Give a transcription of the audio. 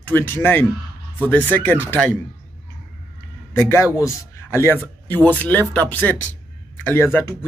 29 for the second time. The guy was alianza, he was left upset. Alianza tu.